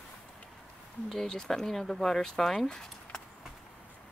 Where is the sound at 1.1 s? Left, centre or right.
Centre.